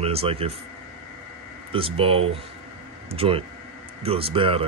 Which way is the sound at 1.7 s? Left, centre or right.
Centre.